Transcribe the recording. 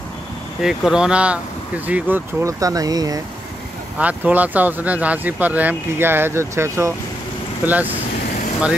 ये कोरोना किसी को छोड़ता नहीं है। आज थोड़ा सा उसने झांसी पर रहम किया है, जो 600 प्लस मरीज।